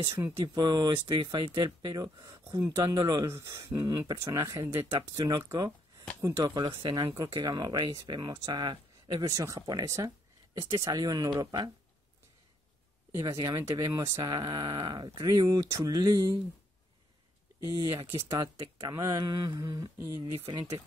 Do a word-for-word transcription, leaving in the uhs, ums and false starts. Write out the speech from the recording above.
Es un tipo Street Fighter, pero juntando los mm, personajes de Tatsunoko junto con los Zenanko, que como veis vemos a... es versión japonesa. Este salió en Europa. Y básicamente vemos a Ryu, Chun-Li, y aquí está Tekkaman y diferentes.